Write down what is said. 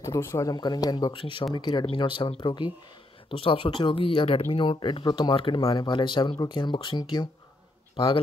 तो दोस्तों आज हम करेंगे अनबॉक्सिंग Xiaomi की Redmi Note 7 Pro की। दोस्तों आप सोच रहे होगे यार Redmi Note 8 Pro तो मार्केट में आने वाला है, 7 Pro की अनबॉक्सिंग क्यों, पागल।